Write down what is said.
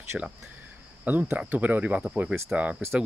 Ad un tratto però è arrivata poi questa.